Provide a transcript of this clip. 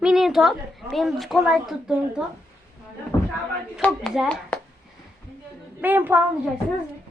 Mini top. Benim kolay tuttuğum top. Çok güzel. Benim puanlayacaksınız.